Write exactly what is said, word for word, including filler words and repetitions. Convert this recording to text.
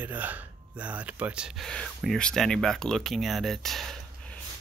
Of that, but when you're standing back looking at it,